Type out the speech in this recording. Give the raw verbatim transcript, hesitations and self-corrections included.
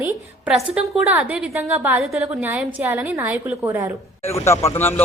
ప్రస్తుతం కూడా అదే విధంగా బాధితులకు న్యాయం చేయాలని నాయకులు కోరారు. యాదగిరిగుట్ట పట్టణంలో.